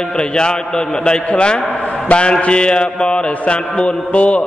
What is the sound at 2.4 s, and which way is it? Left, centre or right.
Mantra, left.